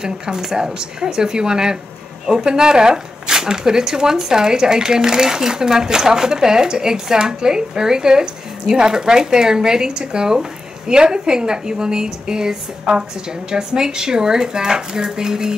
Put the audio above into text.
Comes out. Great. So if you want to open that up and put it to one side, I generally keep them at the top of the bed. Exactly. Very good. You have it right there and ready to go. The other thing that you will need is oxygen. Just make sure that your baby